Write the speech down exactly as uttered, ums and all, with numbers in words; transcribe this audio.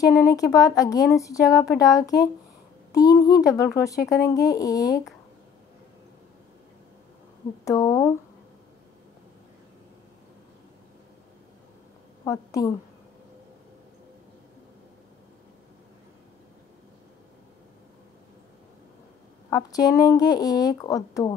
Chain लेने के बाद अगेन उसी जगह पे डाल के तीन ही डबल क्रोशे करेंगे, एक, दो और तीन। अब चेन लेंगे एक और दो।